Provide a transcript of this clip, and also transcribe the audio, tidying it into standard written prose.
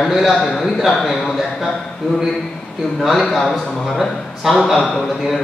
වෙලා තියෙනවා. විතරක් නෙවෙයි, මම දැක්කා YouTube නාලිකාවල සමහර සංකල්පවල තියෙන.